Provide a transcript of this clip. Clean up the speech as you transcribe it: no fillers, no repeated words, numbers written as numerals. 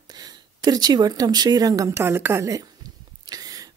திருச்சி வட்டம் ஸ்ரீரங்கம் தாலுக்கால.